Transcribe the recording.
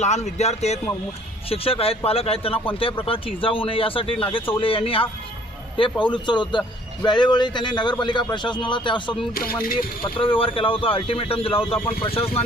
लहान विद्यार्थी आहेत, शिक्षक आहेत, पालक आहेत, त्यांना कोणत्याही प्रकारची इजा होऊ नये यासाठी नागेश चौले यांनी हे पाऊल उचललं होतं. वेळोवेळी त्यांनी नगरपालिका प्रशासनाला त्या संबंधी पत्रव्यवहार केला होता, अल्टिमेटम दिला होता, पण प्रशासनाने.